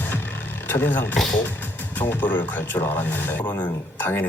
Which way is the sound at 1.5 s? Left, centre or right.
Left.